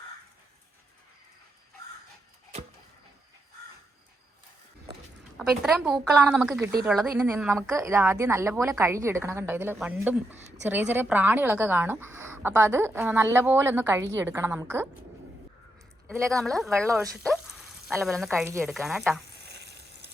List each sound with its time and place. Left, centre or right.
5.4 s a woman's voice: centre
16.0 s speech: centre
19.4 s frying: right